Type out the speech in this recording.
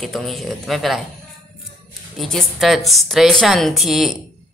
ติดตรงนี้เฉยไม่เป็นไร Registration T.